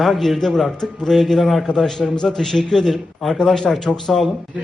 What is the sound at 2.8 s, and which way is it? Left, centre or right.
Speech, centre.